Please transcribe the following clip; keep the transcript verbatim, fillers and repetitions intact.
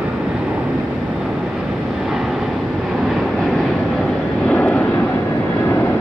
(no speech)